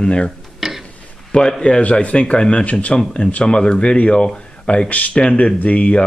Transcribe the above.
There. But as I think I mentioned in some other video, I extended the